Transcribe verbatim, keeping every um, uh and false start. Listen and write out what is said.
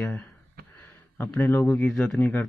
है, अपने लोगों की इज्जत नहीं करता।